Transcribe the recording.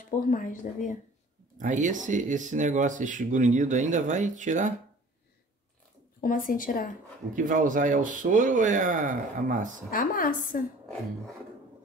Pôr mais, Davi. Aí esse negócio, esse grunhido ainda vai tirar? Como assim tirar? O que vai usar é o soro ou é a massa? A massa.